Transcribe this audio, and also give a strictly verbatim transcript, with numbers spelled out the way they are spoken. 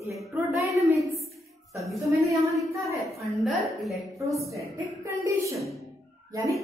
Electrodynamics. तभी तो मैंने यहां लिखा है under electrostatic condition, यानी।